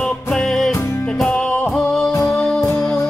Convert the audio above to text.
Place to call home.